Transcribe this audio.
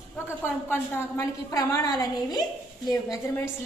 ఒక కొంత మనకి ప్రమాణాలు అనేవి లేవు, మెజర్మెంట్స్.